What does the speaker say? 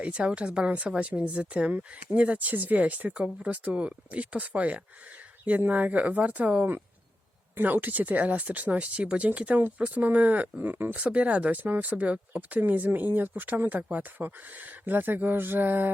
I cały czas balansować między tym i nie dać się zwieść, tylko po prostu iść po swoje. Jednak warto nauczyć się tej elastyczności, bo dzięki temu po prostu mamy w sobie radość, mamy w sobie optymizm i nie odpuszczamy tak łatwo. Dlatego, że